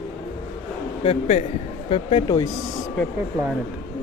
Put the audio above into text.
Pepe Toys, Pepe Planet.